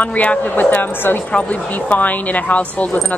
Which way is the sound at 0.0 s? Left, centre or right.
Left.